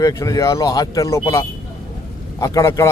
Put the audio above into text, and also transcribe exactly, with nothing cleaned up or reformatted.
పర్యవేక్షణ చేయాలో, హాస్టల్ లోపల అక్కడక్కడ.